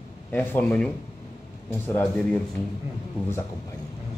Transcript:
Informe ñu, on sera derrière vous pour vous accompagner.